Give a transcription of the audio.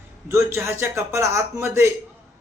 जो चहाच्या कपाला आतमध्ये.